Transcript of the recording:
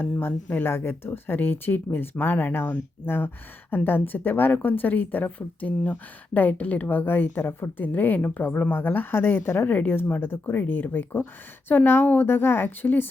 Month ಮೇಲಾಗಿತ್ತು. ಸರಿ, cheat meals ಮಾಡೋಣ ಅಂತ ಅನಿಸುತ್ತೆ. ವಾರಕ್ಕೊಂದ್ಸರಿ ಈ ಥರ ಫುಡ್ ತಿನ್ನು, ಡಯಟಲ್ಲಿರುವಾಗ ಈ ಥರ ಫುಡ್ ತಿಂದರೆ ಏನೂ ಪ್ರಾಬ್ಲಮ್ ಆಗೋಲ್ಲ. ಅದೇ ಈ ಥರ ರೆಡ್ಯೂಸ್ ಮಾಡೋದಕ್ಕೂ ರೆಡಿ ಇರಬೇಕು. ಸೊ ನಾವು ಹೋದಾಗ ಆ್ಯಕ್ಚುಲಿ.